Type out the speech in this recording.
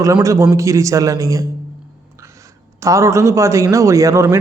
Kilometre பொம்மிக்கு reach ஆகலாம். நீங்கள் தார் ரோட்லேருந்து பார்த்தீங்கன்னா ஒரு 200 மீட்டர்.